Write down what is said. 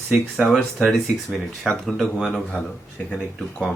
6 hours 36 minute, 7 ঘন্টা ঘুমানো ভালো, সেখানে একটু কম।